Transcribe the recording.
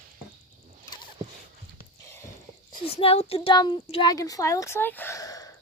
This is now what the dumb dragonfly looks like.